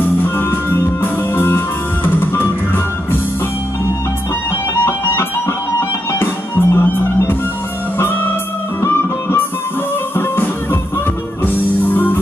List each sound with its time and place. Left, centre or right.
0.0 s music: left
4.8 s music: left
8.8 s music: left